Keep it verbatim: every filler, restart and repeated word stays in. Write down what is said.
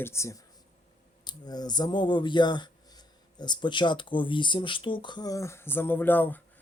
Замовив я спочатку вісім штук, замовляв.